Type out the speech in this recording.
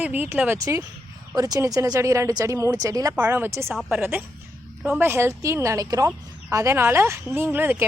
வீட்டில் வச்சு ஒரு சின்ன சின்ன செடி, 2 செடி 3 செடியில் பழம் வச்சு சாப்பிட்றது ரொம்ப ஹெல்த்தின்னு நினைக்கிறோம். அதனால் நீங்களும் இதுக்கு.